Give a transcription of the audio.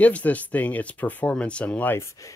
Gives this thing its performance and life.